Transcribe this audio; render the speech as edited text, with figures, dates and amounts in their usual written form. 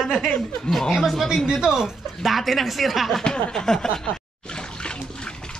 Na rin. Eh, mas matindi to. Dati nang sira.